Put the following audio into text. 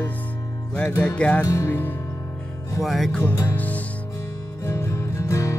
Where they got me quite cross.